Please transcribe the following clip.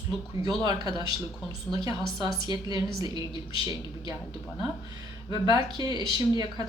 Yol arkadaşlığı konusundaki hassasiyetlerinizle ilgili bir şey gibi geldi bana. Ve belki şimdiye kadar